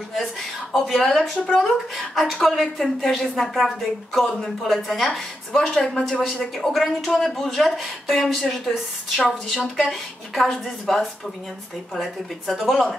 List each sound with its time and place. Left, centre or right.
0.1 s speech: centre
5.8 s speech: centre
6.7 s speech: centre